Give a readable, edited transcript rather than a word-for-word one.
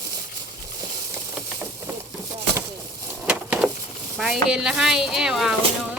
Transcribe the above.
ไปเห็นแล้วให้แอวเอาเนาะ.